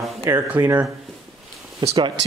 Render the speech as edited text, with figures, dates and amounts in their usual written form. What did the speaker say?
Air cleaner. It's got